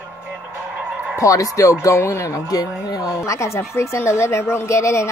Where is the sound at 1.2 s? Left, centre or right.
Left.